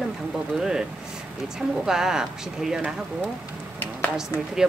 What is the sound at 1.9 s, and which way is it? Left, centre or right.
Speech, centre.